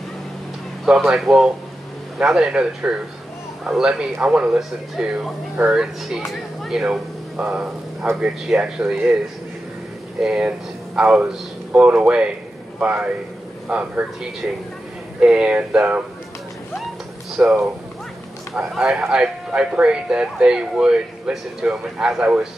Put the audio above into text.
So I'm like, well, now that I know the truth, I want to listen to her and see how good she actually is. And I was blown away by her teaching. And so I prayed that they would listen to him as I was.